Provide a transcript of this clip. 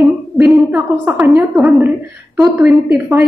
Bininta ko sa kanya 200, 225.